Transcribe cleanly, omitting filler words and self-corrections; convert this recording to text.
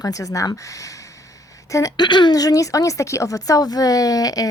Końca znam. Ten Jaunisse, on jest taki owocowy.